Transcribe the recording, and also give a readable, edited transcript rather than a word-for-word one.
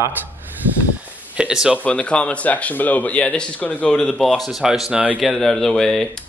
Hit us up on the comment section below. But yeah, this is going to go to the boss's house now, get it out of the way.